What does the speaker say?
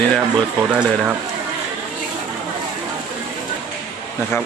นี่นะเบอร์โทรได้เลยนะครับ นะครับ